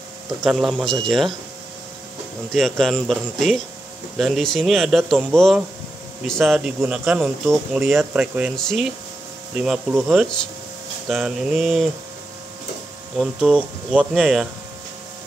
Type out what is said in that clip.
Tekan lama saja, nanti akan berhenti. Dan di sini ada tombol bisa digunakan untuk melihat frekuensi 50 Hz, dan ini untuk wattnya ya.